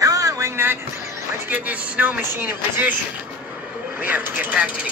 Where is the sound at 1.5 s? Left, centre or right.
Right.